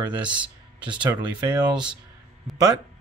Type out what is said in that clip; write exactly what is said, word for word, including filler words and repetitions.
This just totally fails, but